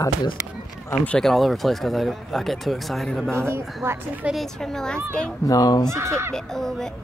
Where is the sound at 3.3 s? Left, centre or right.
Right.